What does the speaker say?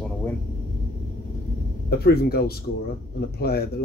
Want to win. A proven goal scorer and a player that,